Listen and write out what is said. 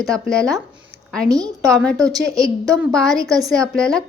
आपल्याला आणि टोमॅटोचे एकदम बारीक असे आपल्याला.